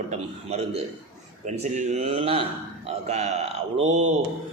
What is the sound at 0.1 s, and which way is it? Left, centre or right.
A man's voice, centre.